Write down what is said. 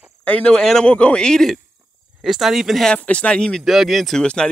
Ain't no animal gonna eat it. It's not even half, it's not even dug into. It's not